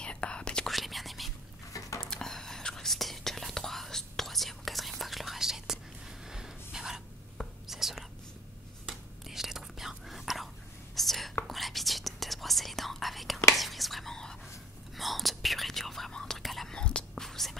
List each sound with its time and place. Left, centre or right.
0.0 s whispering: centre
0.7 s whispering: centre
1.7 s dishes: left
2.0 s whispering: centre
6.2 s gasp: centre
7.6 s whispering: centre